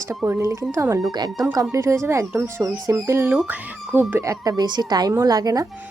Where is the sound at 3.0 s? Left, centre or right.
Right.